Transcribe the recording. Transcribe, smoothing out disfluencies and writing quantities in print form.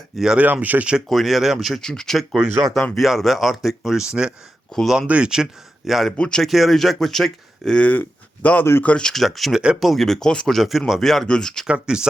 Yarayan bir şey, Checkcoin'e yarayan bir şey. Çünkü Checkcoin zaten VR ve AR teknolojisini kullandığı için yani bu Check'e yarayacak ve Check daha da yukarı çıkacak. Şimdi Apple gibi koskoca firma VR gözlük çıkarttıysa